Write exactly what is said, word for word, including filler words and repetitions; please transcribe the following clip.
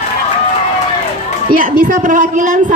Ya, bisa perwakilan.